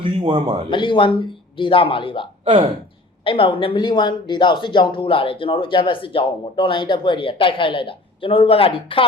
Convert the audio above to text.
လီဝမ်းမှာလေ မလီဝမ်ဒေတာမှာလေးပါ။ အဲ အဲ့မှာနမလီဝမ်ဒေတာကိုစစ်ကြောင်းထိုးလာတယ်ကျွန်တော်တို့အကြမ်းဖက်စစ်ကြောင်းကိုတော်လိုင်းတပ်ဖွဲ့တွေကတိုက်ခိုက်လိုက်တာကျွန်တော်တို့ဘက်ကဒီခ